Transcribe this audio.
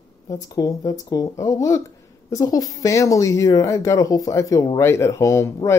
That's cool. That's cool. Oh, look. There's a whole family here. I've got a whole... I feel right at home. Right.